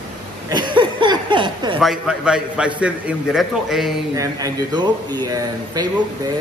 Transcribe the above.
Vai ser em direto em YouTube y en Facebook de.